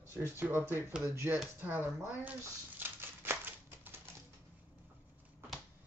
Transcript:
Series 2 update for the Jets, Tyler Myers.